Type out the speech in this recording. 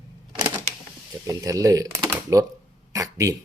จะเป็นเทรลเลอร์กับรถตักดิน